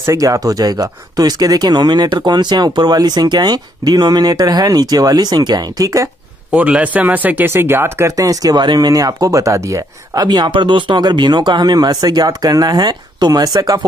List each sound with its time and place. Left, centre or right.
0.0 s speech: right
6.5 s speech: centre
8.2 s speech: right
10.2 s speech: right